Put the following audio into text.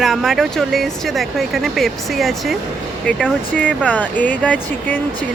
আমারও চলে এসছে, দেখো এখানে পেপসি আছে। এটা হচ্ছে এগ আর চিকেন।